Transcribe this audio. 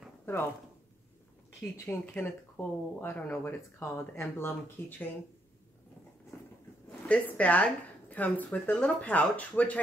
Little keychain, Kenneth Cole, I don't know what it's called, emblem keychain. This bag comes with a little pouch, which I